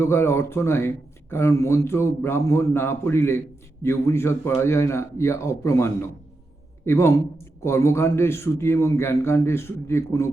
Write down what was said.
প্রকার অর্থ নহে, কারণ মন্ত্র ব্রাহ্মণ না পড়িলে যে উপনিষদ পড়া যায় না, ইহা অপ্রমাণ্য। এবং কর্মকাণ্ডের শ্রুতি এবং জ্ঞানকাণ্ডের শ্রুতিতে কোনো